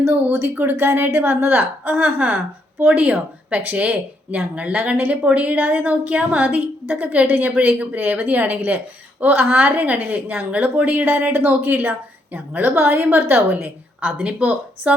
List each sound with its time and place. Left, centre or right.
0.1 s a woman's voice: right
11.0 s a woman's voice: right